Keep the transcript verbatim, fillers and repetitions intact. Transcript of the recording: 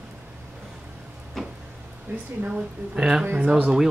At least you know what, which way is Yeah, he knows the up. wheel.